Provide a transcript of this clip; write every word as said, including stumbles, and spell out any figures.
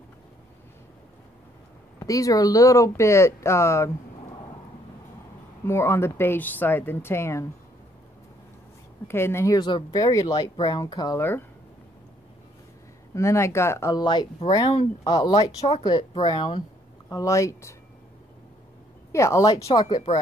These are a little bit uh, more on the beige side than tan. Okay, and then here's a very light brown color. And then I got a light brown, uh, light chocolate brown, a light, yeah, a light chocolate brown.